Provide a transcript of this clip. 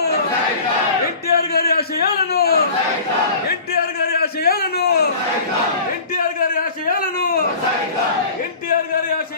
ఎన్టీఆర్ గారి ఆశయాలను, ఎన్టీఆర్ గారి ఆశయాలను, ఎన్టీఆర్ గారి ఆశయాలను, ఎన్టీఆర్ గారి ఆశయాలను.